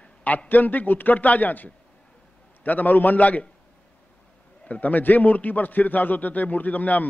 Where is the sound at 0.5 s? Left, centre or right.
Left.